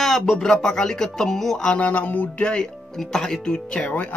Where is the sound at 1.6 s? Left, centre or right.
Left; by 3.3 s centre.